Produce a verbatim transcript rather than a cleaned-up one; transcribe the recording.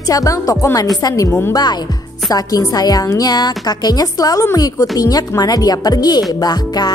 Cabang toko manisan di Mumbai. Saking sayangnya, kakeknya selalu mengikutinya kemana dia pergi. Bahkan